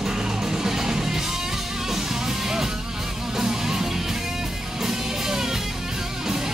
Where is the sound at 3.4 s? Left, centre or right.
Centre.